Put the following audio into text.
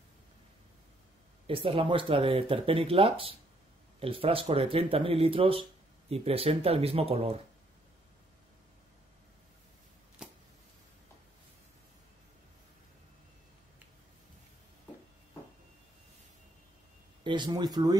Esta es la muestra de Terpenic Labs, el frasco de 30 mililitros y presenta el mismo color. Es muy fluido.